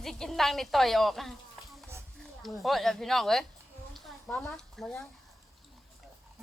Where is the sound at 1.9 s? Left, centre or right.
Centre.